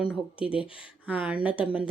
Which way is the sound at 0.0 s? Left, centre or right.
Centre.